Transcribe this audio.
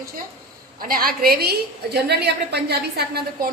છે. અને આ ગ્રેવી જનરલી આપણે પંજાબી શાકના અંદર.